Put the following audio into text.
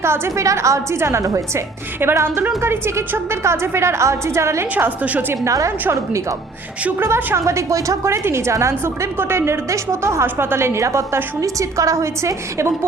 কাজে ফেরার আর্জি জানানো হয়েছে। এবার আন্দোলনকারী চিকিৎসকদের কাজে ফেরার আর্জি জানালেন স্বাস্থ্য সচিব নারায়ণ স্বরূপ নিগম। শুক্রবার সাংবাদিক বৈঠক করে তিনি জানান, সুপ্রিম কোর্টের নির্দেশ মতো হাসপাতালের নিরাপত্তা সুনিশ্চিত করা হয়েছে এবং